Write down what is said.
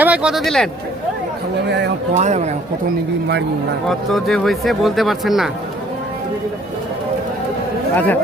ভাই কত দিলেন? কত নিবি মারবি। কত যে হয়েছে বলতে পারছেন না। আচ্ছা।